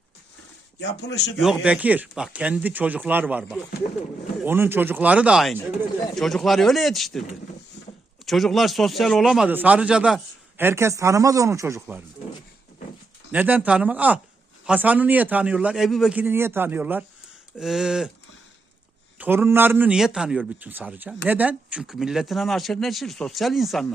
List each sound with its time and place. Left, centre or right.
0.8 s a man's voice: left
1.4 s a man's voice: centre
8.3 s a man's voice: centre
13.3 s a man's voice: centre
19.2 s a man's voice: centre